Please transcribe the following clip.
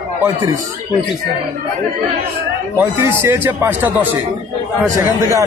35। 35 চেয়েছে 5টা 10-এ, সেখান থেকে।